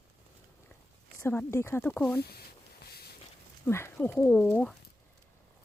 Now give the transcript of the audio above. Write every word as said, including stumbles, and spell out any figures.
สวัสดีค่ะทุกคน มาโอ้โห